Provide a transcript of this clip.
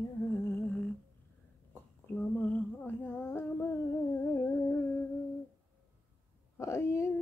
Koklama ayağımı. Hain.